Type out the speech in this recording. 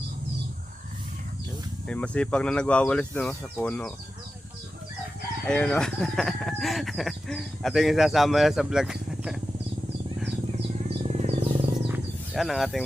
May masipag na nagwawalis doon, oh, sa puno. Ayun oh. Ating isasama sa vlog. Yan ang ating